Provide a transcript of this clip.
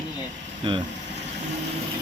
นี่ไง เออ